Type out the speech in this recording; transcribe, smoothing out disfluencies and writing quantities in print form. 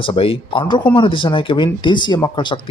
சபை அனுரகுமார திசாநாயக்கவின் தேசிய மக்கள் சக்தி.